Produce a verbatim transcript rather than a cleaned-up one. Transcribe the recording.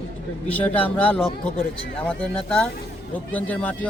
বিষয়টা আমরা লক্ষ্য করেছি। আমাদের নেতা রূপগঞ্জের মাটি।